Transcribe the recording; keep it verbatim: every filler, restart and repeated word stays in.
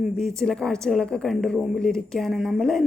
ബീച്ചിലെ കാഴ്ചകളൊക്കെ കണ്ട് റൂമിലിരിക്കാനും നമ്മൾ.